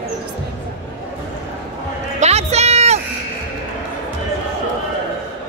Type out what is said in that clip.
Box out!